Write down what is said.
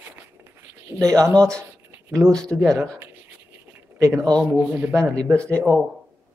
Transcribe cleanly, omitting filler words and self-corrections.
They are not glued together. They can all move independently, but they all